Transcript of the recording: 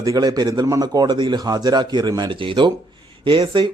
പ്രതികളെ പെരിന്തൽമണ്ണ കോടതിയിൽ ഹാജരാക്കി റിമാൻഡ് ചെയ്തു. ASI.